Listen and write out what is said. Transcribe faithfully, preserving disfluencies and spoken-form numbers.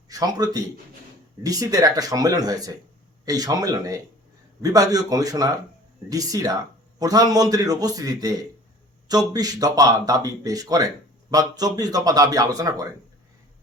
সম্প্রতি ডিসিদের একটা সম্মেলন হয়েছে। এই সম্মেলনে বিভাগীয় কমিশনার ডিসিরা প্রধানমন্ত্রীর উপস্থিতিতে চব্বিশ দফা দাবি পেশ করেন বা চব্বিশ দফা দাবি আলোচনা করেন।